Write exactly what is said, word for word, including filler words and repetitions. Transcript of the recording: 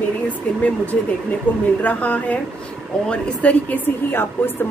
मेरी स्किन में मुझे देखने को मिल रहा है। और इस तरीके से ही आपको इस्तेमाल।